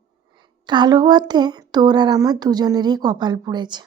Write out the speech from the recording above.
কালো হওয়াতে তোর আর আমার দুজনেরই কপাল পুড়েছে।